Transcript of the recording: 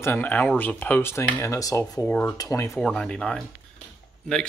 Within hours of posting, and it sold for $24.99. Next